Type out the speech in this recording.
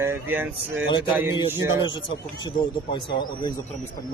Więc wydaje Ale teren nie mi się. należy całkowicie do państwa, organizatorem jest pani.